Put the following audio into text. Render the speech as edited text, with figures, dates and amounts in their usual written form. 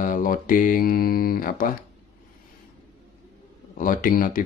Loading apa? Loading.